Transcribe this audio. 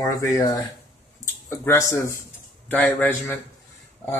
More of a aggressive diet regimen.